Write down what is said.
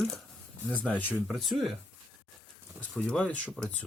Не знаю, чи він працює. Сподіваюсь, що працює.